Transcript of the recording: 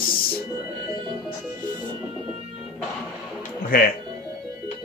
Okay.